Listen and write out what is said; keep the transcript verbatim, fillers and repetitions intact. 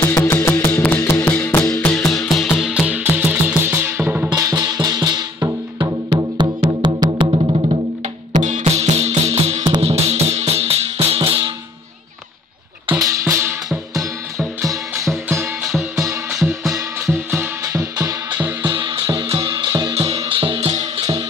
(no speech)